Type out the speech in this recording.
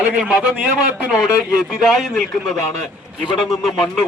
അല്ലെങ്കിൽ മതനിയമത്തിനോട് എതിരായി നിൽക്കുന്നതാണ് ഇവിടെ നിന്ന് മണ്ണ്.